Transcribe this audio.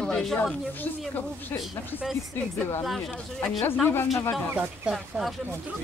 Że on nie umie mówić Na wszystkich tych byłam, nie. Ani raz nie byłam na wagarach. Tak. A że mu trudno.